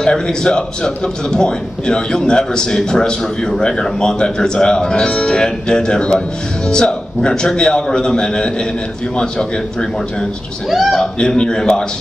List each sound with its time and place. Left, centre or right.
0.0 s a man's voice: centre
10.7 s a man's voice: centre
11.0 s a man's voice: centre